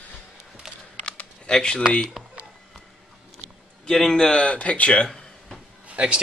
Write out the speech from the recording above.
Actually getting the picture.